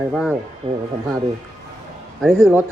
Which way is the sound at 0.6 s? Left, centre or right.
Centre.